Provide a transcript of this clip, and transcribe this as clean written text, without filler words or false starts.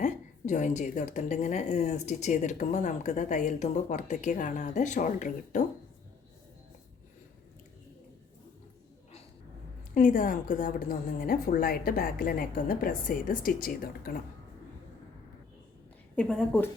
Join ചെയ്ത് കൊടുത്തിട്ടുണ്ട്. ഇങ്ങനെ സ്റ്റിച്ച് ചെയ്തെടുക്കുമ്പോൾ നമുക്കിത് തയ്യൽ തുമ്പ് പുറത്തേക്ക് കാണാതെ ഷോൾഡർ കിട്ടും. ഇനി ഇത് നമുക്കിത് അവിടുന്ന് ഒന്നിങ്ങനെ ഫുള്ളായിട്ട് ബാക്കിലെ നെക്കൊന്ന് പ്രസ് ചെയ്ത് സ്റ്റിച്ച് ചെയ്ത് കൊടുക്കണം. ഇപ്പോൾ അതാ.